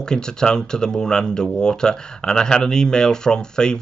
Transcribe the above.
Into Town to the Moon Underwater, and I had an email from